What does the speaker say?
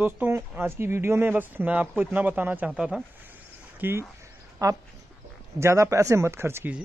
दोस्तों आज की वीडियो में बस मैं आपको इतना बताना चाहता था कि आप ज़्यादा पैसे मत खर्च कीजिए।